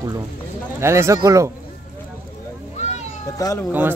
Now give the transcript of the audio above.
Dale, Sóculo. ¿Qué tal? Muy ¿Cómo?